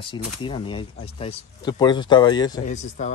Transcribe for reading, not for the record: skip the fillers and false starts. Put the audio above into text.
Así lo tiran y ahí está ese. Entonces por eso estaba ahí ese. Ese estaba.